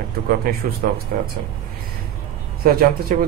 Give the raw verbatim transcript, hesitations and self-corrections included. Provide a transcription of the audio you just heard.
একটুকু আপনি সুস্থ অবস্থায় আছেন। স্যার, জানতে চাইব।